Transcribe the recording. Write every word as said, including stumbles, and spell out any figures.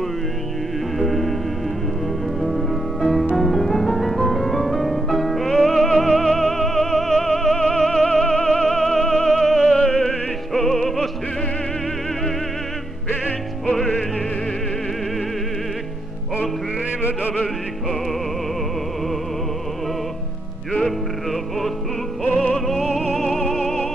Ej, musím být spojník, o krivda veliká, je pravotu.